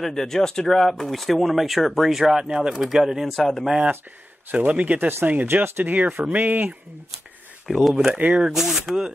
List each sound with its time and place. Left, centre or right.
0.0 s speech: centre
2.4 s speech: centre
3.3 s speech: centre
4.5 s a man's voice: right
4.9 s speech: right
7.6 s speech: centre
8.1 s a man's voice: right
8.5 s speech: centre